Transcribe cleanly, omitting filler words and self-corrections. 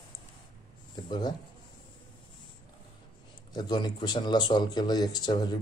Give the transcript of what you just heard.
ते बघा, या दोन इक्वेशनला सॉल्व केलं, एक्सच्या व्हॅल्यू.